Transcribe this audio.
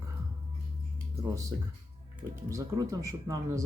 Тросик потім закрутимо, щоб нам не